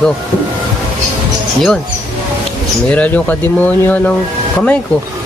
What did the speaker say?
Go. Yun. Meron yung kademonyo ng kamay ko.